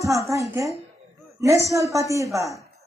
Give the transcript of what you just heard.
Thang thang hinkhe National Party ba.